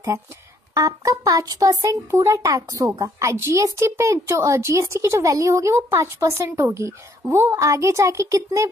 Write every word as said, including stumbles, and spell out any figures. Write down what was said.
है। आपका पाँच परसेंट पूरा टैक्स होगा। जीएसटी पे जो जीएसटी की जो वैल्यू होगी वो पाँच परसेंट होगी। वो आगे जाके कितने।